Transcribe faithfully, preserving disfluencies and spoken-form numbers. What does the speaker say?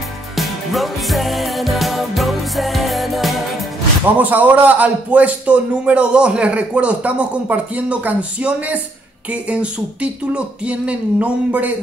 Rosanna, Rosanna. Vamos ahora al puesto número dos. Les recuerdo, estamos compartiendo canciones que en su título tienen nombre.